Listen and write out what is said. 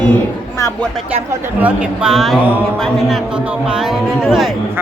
มาบวชประจำเขาจะร้อยเก็บไว้เก็บไว้ให้นาคต่อๆไปเรื่อยๆ